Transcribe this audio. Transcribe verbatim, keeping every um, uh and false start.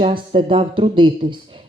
Час те дав трудитись.